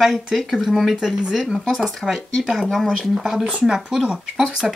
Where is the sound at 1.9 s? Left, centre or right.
Centre.